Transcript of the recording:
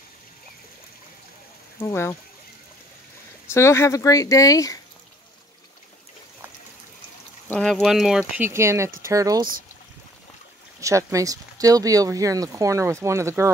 Oh well. So go have a great day. I'll have one more peek in at the turtles. Chuck may still be over here in the corner with one of the girls.